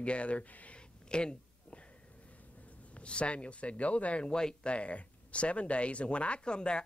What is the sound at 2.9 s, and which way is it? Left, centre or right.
Speech, left.